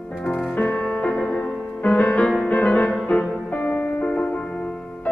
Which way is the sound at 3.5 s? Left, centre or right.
Left.